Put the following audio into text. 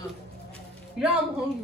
You know I'm hungry.